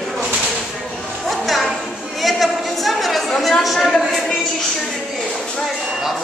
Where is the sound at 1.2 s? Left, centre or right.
Centre.